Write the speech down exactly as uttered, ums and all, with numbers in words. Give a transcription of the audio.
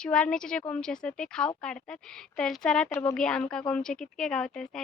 शिवारणीचे जे कोमचे असतात ते खाऊक काढतात. तर चला तर बघूया आमका कोमचे कितके गावतात.